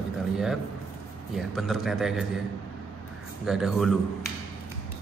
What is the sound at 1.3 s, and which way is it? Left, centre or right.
Speech, centre.